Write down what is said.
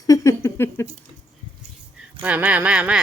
มามามามา